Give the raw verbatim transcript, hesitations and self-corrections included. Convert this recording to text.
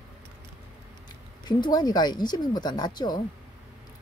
김두관이가 이재명보다 낫죠.